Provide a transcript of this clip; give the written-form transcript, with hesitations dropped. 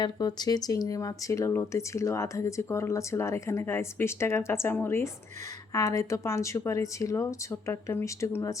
করছি। চিংড়ি মাছ ছিল, লতি ছিল, আধা কেজি করলা ছিল, আর এখানে গাইস 20 টাকার কাঁচামরিচ, আর এই তো পান সুপারি ছিল, ছোট্ট একটা মিষ্টি কুমড়া।